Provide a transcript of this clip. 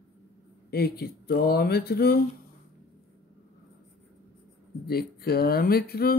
Hectômetro, decâmetro.